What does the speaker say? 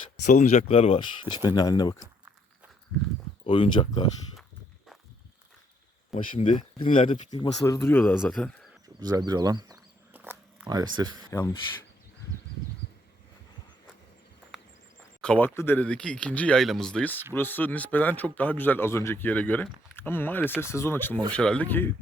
Salıncaklar var. Çeşmenin haline bakın. Oyuncaklar. Ama şimdi pikniklerde piknik masaları duruyor daha zaten. Çok güzel bir alan. Maalesef yanmış. Kavaklıdere'deki ikinci yaylamızdayız. Burası nispeten çok daha güzel az önceki yere göre. Ama maalesef sezon açılmamış herhalde ki.